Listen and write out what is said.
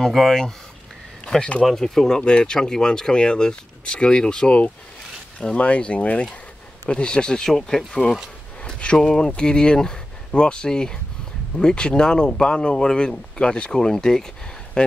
Growing, especially the ones we filled up there, chunky ones coming out of the skeletal soil. Amazing, really. But this is just a short clip for Sean, Gideon, Rossi, Richard Nunn or Bunn or whatever, I just call him Dick.